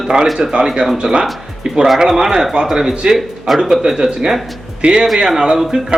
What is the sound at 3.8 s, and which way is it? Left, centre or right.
Speech, centre.